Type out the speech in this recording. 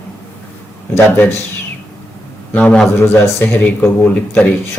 যাদের নামাজ, রোজা, সেহরি কবুল, ইফতারি।